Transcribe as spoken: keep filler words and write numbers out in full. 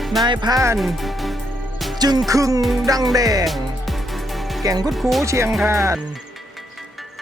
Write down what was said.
นายพราน จึงคึงดังแดง แก่งคุดคูเชียงคาน